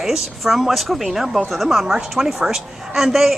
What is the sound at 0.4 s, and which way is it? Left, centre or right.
A woman's voice, centre.